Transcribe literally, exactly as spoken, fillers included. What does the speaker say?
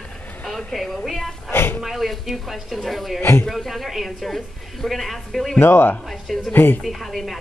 Okay, well, we asked uh, Miley a few questions earlier. She wrote down her answers. We're going to ask Billy Ray Noah. Questions, and we're going to see how they match.